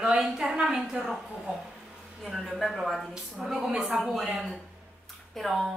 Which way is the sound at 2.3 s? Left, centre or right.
Centre.